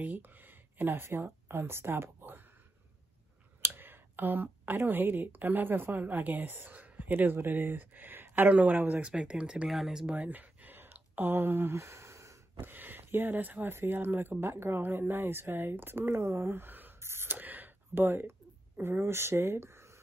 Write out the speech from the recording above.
And I feel unstoppable. I don't hate it. I'm having fun, I guess. It is what it is. I don't know what I was expecting, to be honest, but yeah, that's how I feel. I'm like a background and nice, right? But real shit.